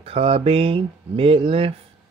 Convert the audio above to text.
Carbine, mid-length.